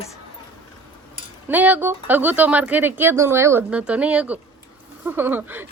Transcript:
નહીં હગુ, હગુ તો મારા ઘરે કેદું આવ્યો જ નતો. નહીં હગુ?